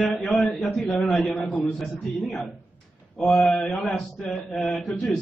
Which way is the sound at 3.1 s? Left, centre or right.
Centre.